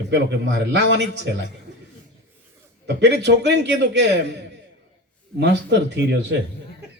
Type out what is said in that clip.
પેલો કે મારે લાવવાની જ છે લાગે. તો પેલી છોકરીને કીધું કે માસ્તર થઈ રહ્યો છે.